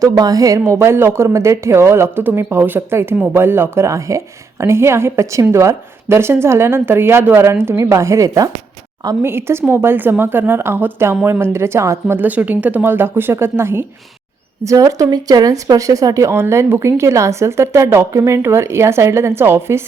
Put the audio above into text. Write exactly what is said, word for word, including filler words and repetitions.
तो बाहेर मोबाईल लॉकरमध्ये ठेवावा लागतो. तुम्ही पाहू शकता, इथे मोबाईल लॉकर आहे आणि हे आहे पश्चिम द्वार. दर्शन झाल्यानंतर या द्वाराने तुम्ही बाहेर येता. आम्ही इथंच मोबाईल जमा करणार आहोत, त्यामुळे मंदिराच्या आतमधलं शूटिंग तर तुम्हाला दाखवू शकत नाही. जर तुम्ही चरण स्पर्शासाठी ऑनलाईन बुकिंग केलं असेल, तर त्या डॉक्युमेंटवर या साईडला त्यांचं ऑफिस.